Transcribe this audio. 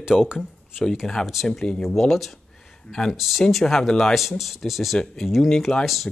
Token, so you can have it simply in your wallet. And since you have the license, this is a unique license, a